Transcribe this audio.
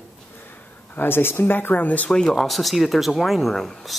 As I spin back around this way, you'll also see that there's a wine room.